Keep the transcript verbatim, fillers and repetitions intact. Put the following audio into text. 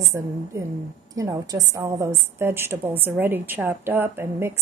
and, and you know, just all those vegetables already chopped up and mixed.